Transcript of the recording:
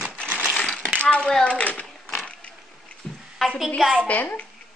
How will he? I think I spin?